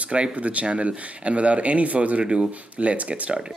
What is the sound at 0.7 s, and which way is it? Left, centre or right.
Speech, right.